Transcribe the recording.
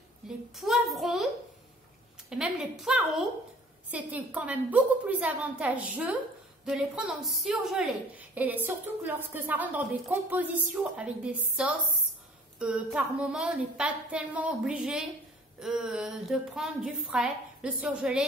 Les poivrons et même les poireaux, c'était quand même beaucoup plus avantageux de les prendre en surgelé. Et surtout que lorsque ça rentre dans des compositions avec des sauces, par moment, on n'est pas tellement obligé de prendre du frais. Le surgelé,